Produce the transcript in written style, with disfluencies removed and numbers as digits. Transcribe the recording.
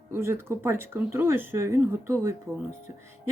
Уже тако пальчиком трогаєш, що він готовий повністю.